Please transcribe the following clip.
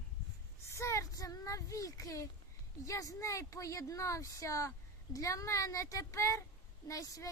Серцем навіки я з нею поєднався. Для мене тепер найсвятіша.